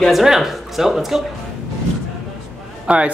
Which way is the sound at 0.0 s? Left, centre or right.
Centre.